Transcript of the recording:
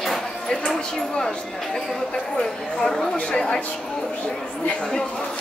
Это очень важно. Это вот такое хорошее очко в жизни.